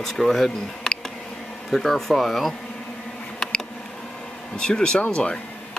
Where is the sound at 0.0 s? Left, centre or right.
Centre.